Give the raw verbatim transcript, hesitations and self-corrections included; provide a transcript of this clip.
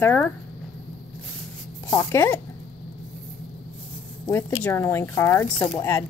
Pocket with the journaling card. So we'll add